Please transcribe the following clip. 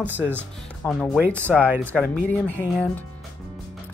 Ounces on the weight side. It's got a medium hand.